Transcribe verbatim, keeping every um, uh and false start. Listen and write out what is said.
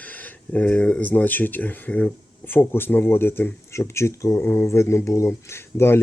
Е, значить, е, фокус наводити, щоб чітко о, видно було. Далі.